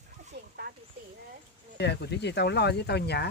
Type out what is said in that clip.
Kuv twb tsis tau loj twb tau hnyav.